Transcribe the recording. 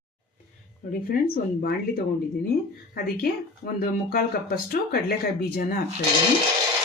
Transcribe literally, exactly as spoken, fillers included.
ನೋಡಿ ಫ್ರೆಂಡ್ಸ್, ಒಂದು ಬಾಣಲಿ ತೊಗೊಂಡಿದ್ದೀನಿ. ಅದಕ್ಕೆ ಒಂದು ಮುಕ್ಕಾಲು ಕಪ್ಪಷ್ಟು ಕಡಲೆಕಾಯಿ ಬೀಜನ ಹಾಕ್ತಾಯಿದ್ದೀನಿ.